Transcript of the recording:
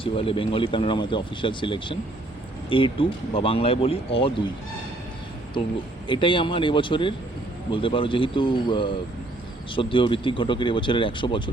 ফেস্টিভ্যালে Bengali প্যানোরামাতে official selection A2 বা বাংলায় বলি অ2। তো এটাই আমার এবছরের বলতে পারো, যেহেতু শ্রদ্ধেয় ঋত্বিক ঘটকের এবছরের 100 বছর।